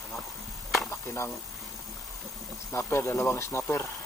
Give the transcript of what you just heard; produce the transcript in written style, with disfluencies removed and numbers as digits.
Ano? Laki ng snapper, dalawang snapper.